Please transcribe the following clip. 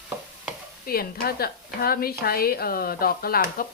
เปลี่ยนถ้าไม่ใช้ดอกกระหล่ำก็